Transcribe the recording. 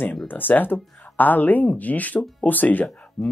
Tá certo? Além disto, ou seja,